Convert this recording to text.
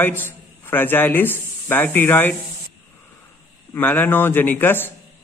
Fragilis, Bacteroides melanogenicus.